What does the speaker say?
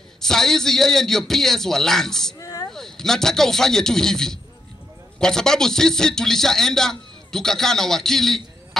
Saa hizi yeye ndio PS wa Lands. Nataka ufanye tu hivi, kwa sababu sisi tulishaenda tukakaa na wakili.